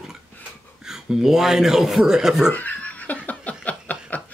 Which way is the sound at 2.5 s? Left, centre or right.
Left.